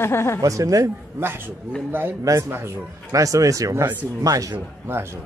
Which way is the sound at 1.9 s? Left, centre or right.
Right.